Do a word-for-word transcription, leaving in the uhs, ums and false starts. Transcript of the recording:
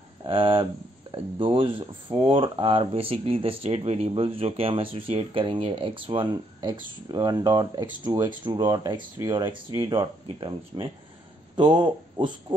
Those four are basically the state variables जो कि हम एसोसिएट करेंगे x one x one dot x two x two dot x three और x three dot की terms में। तो उसको।